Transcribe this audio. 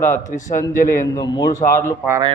త్రిసంధ్యలు ఎందు 3 సార్లు పారాయణ.